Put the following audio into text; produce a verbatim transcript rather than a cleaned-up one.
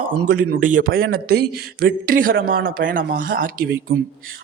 உங்களினுடைய பயணத்தை வெற்றிகரமான பயணமாக ஆக்கி வைக்கும்.